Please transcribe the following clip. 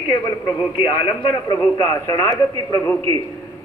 केवल प्रभु की, आलंबन प्रभु का, शरणागति प्रभु की।